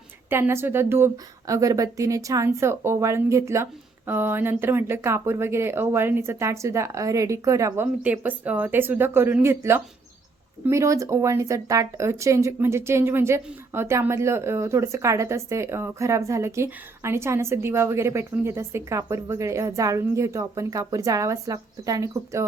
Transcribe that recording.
त्यांनासुद्धा धूप अगरबत्तीने छानसं ओवाळून घेतलं. नंतर म्हटलं कापूर वगैरे ओवाळणीचं ताटसुद्धा रेडी करावं. मी ते सुद्धा करून घेतलं. मी रोज ओवाळणीचं ताट चेंज म्हणजे त्यामधलं थोडंसं काढत असते खराब झालं की, आणि छान असं दिवा वगैरे पेटवून घेत असते. कापूर वगैरे जाळून घेतो आपण, कापूर जाळावाच लागतो, त्याने खूप.